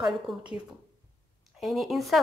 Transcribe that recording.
لكم كيفه. يعني إنسان.